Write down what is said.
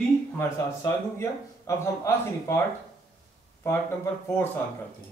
हमारे साथ सॉल्व हो गया। अब हम आखिरी part number 4 solve करते हैं।